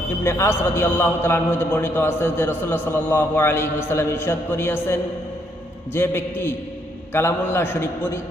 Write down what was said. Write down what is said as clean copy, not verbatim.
ইবনে আস রাদিয়াল্লাহু তাআলা আনহু হইতে বর্ণিত আছে যে রাসূলুল্লাহ সাল্লাল্লাহু আলাইহি ওয়াসাল্লাম ইরশাদ করিয়াছেন, যে ব্যক্তি কালামুল্লাহ শরীফ।